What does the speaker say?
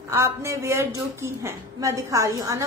आपने वेयर जो की है, मैं दिखा रही हूँ।